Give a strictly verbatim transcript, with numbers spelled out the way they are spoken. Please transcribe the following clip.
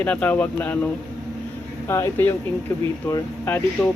Tinatawag na ano, ah, ito yung incubator. Ah, dito.